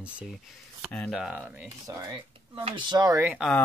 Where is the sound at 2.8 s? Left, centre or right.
Right.